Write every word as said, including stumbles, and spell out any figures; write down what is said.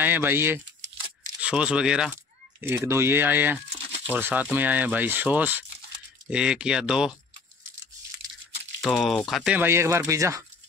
आए हैं भाई ये सॉस वगैरह, एक दो ये आए हैं और साथ में आए हैं भाई सॉस एक या दो। तो खाते हैं भाई एक बार पिज़्ज़ा।